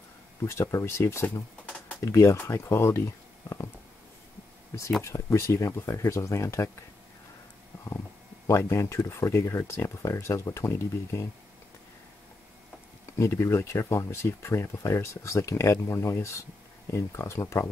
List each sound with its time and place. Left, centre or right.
0.5 s speech: left
3.4 s a sound: left
5.0 s speech: left
8.5 s speech: left
13.2 s speech: left